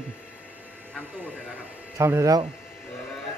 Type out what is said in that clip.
ทำตู้เสร็จแล้วครับ ทำเสร็จแล้ว เหลือ